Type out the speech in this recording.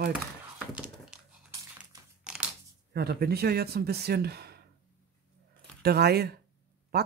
Ja, da bin ich ja jetzt ein bisschen 3.